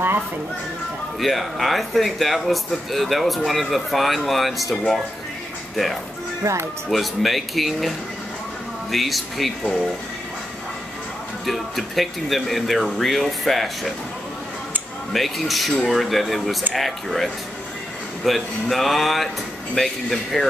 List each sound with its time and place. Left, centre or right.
1.2 s speech: centre
6.4 s speech: right
6.9 s speech: centre
8.9 s speech: centre
11.4 s speech: centre
15.1 s speech: centre